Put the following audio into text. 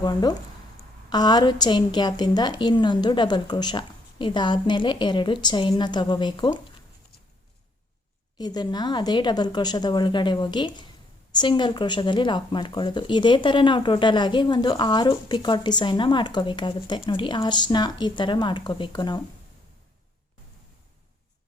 ತಗೊಂಡು 6 ಚೈನ್ ಗ್ಯಾಪಿಂದ ಇನ್ನೊಂದು double crochet. ಇದಾದಮೇಲೆ 2 ಚೈನ್ನ ತಗೋಬೇಕು. ಇದನ್ನು ಅದೇ ಡಬಲ್ ಕ್ರೋಶದ ಒಳಗಡೆ ಹೋಗಿ ಸಿಂಗಲ್ ಕ್ರೋಶದಲ್ಲಿ ಲಾಕ್ ಮಾಡ್ಕೊಳ್ಳೋದು. ಇದೇ ಥರ ನಾವು ಟೋಟಲ್ ಆಗಿ ಒಂದು 6 ಪಿಕಾಟ್ ಡಿಸೈನ್ನ ಮಾಡ್ಕೋಬೇಕಾಗುತ್ತೆ. ನೋಡಿ, ಆರ್ಚ್ನ ಈ ಥರ ಮಾಡ್ಕೋಬೇಕು ನಾವು.